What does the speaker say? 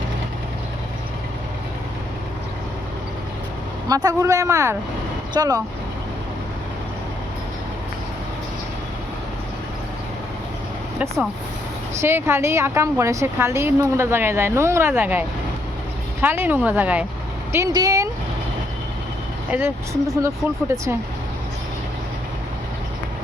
মাথা ঘুরবে আমার, চলো। দেখছো, সে খালি আকাম করে, সে খালি নোংরা জায়গায় যায়, নোংরা জায়গায়, খালি নোংরা জায়গায়। টিন টিন, এই যে সুন্দর সুন্দর ফুল ফুটেছে।